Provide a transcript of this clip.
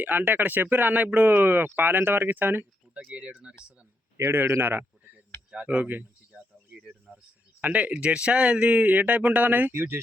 అంటే అక్కడ చెప్పిర్రా అన్న, ఇప్పుడు పాలు ఎంత వరకు ఇస్తామని? పూటకి 7-7.5 ఇస్తుంది అన్న. 7-7.5. పూటకి 7.5. జాత. ఓకే. మంచి జాత, 7-7.5 ఇస్తుంది. అంటే జెర్సీ ఇది ఏ టైప్ ఉంటుంది అనేది? ప్యూర్.